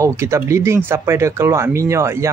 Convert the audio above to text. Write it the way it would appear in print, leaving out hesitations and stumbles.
Baru kita bleeding sampai dia keluar minyak yang.